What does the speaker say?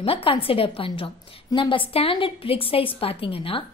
நம்ம கன்சிடர் பண்ணுறோம். நம்ம ஸ்டாண்டர்ட் பிரிக் சைஸ் பார்த்தீங்கன்னா